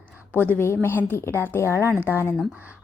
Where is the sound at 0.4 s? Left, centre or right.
Left.